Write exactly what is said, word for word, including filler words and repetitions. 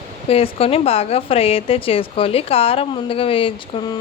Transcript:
వేసుకొని బాగా ఫ్రై అయితే చేసుకోవాలి. కారం ముందుగా వేయించుకున్న.